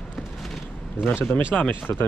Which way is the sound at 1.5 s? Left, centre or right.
Left.